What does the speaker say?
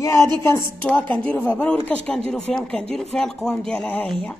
هي هذه كنسدوها، كنديروا فيها، بنوريك اش كنديروا فيها. كنديروا فيها القوام ديالها، ها هي.